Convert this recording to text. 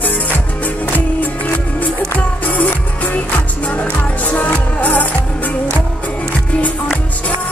Thinking about reaction, not action. Walking on the sky.